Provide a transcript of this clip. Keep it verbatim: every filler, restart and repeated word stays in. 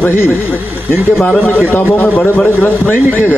रही, इनके बारे में किताबों में बड़े बड़े ग्रंथ नहीं लिखे गए।